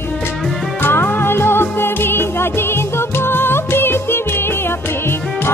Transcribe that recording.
ආලෝක වී රජින්දු බෝ ප්‍රීති වේ අපේ.